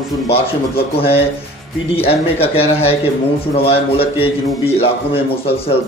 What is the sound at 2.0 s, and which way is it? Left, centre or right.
A man's voice, left.